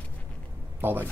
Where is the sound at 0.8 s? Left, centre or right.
Right.